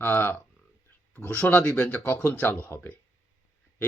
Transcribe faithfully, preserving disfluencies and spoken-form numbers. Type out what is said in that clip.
ঘোষণা দিবেন যে কখন চালু হবে।